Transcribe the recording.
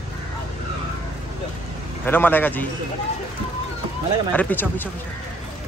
Hello Malaika जी। अरे पीछे पीछे पीछे।